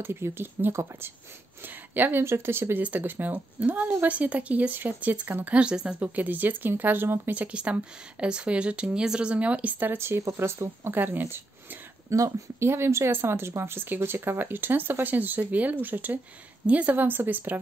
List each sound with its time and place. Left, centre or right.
0.0 s speech: right
2.2 s speech: right
2.8 s speech: right
5.6 s speech: centre
5.9 s speech: right
7.3 s speech: right
9.9 s speech: right
11.0 s speech: right
12.1 s speech: right